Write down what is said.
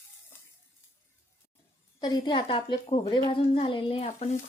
तर इथे आता आपले खोबरे भाजून झालेले, आपण हे.